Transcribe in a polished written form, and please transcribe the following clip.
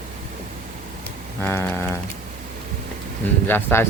Nah, rasa.